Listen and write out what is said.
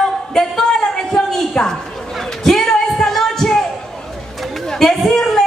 De toda la región Ica. Quiero esta noche decirle